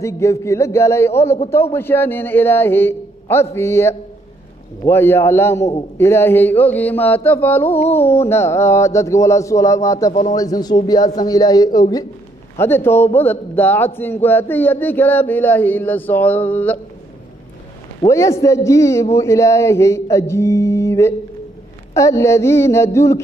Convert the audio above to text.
Gefkii la galay oo laku tawbashaanin Ilaahay cafiye. Wayaclamu, Ilaahay ogi, maa tafaluuna, dadka walaa maa tafaluuna isin suubiyaasan Ilaahay ogi. Haddii towbada daacad siinku haddii kaleba Ilaahay la socda. Wayastajiibu, Ilaahay ajiibe, aladiina duulki.